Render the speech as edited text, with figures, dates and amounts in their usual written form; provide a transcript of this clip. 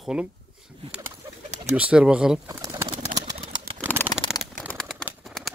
Oğlum göster bakalım.